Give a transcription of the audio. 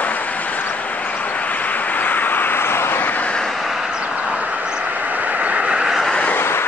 (no speech)